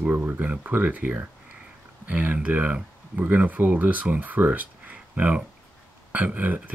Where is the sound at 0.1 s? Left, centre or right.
Right.